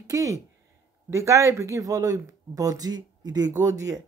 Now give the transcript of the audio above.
Pikin dey carry pikin follow body, e dey go there.